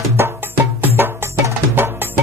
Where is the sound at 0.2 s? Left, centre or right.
Right.